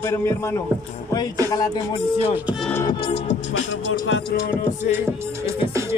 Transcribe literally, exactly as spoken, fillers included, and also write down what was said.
Pero mi hermano, hoy llega la demolición. cuatro por cuatro, no sé, este sigue.